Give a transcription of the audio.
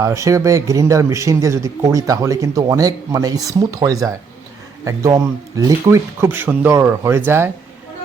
সেভাবে grinder machine দিয়ে যদি করি তাহলে কিন্তু অনেক মানে স্মুথ হয়ে যায়, একদম লিকুইড খুব সুন্দর হয়ে যায়।